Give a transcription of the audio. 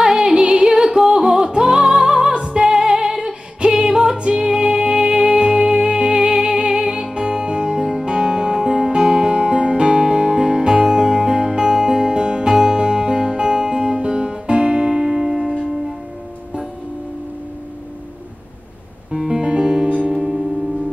えに行こうとしてる気持ち。